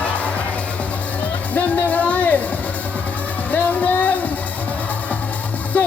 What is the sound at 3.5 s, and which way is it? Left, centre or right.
Music, left.